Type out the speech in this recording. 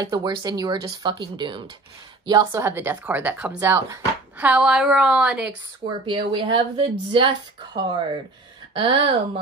Like the worst, and you are just fucking doomed. You also have the Death card that comes out. How ironic, Scorpio. We have the Death card. Oh.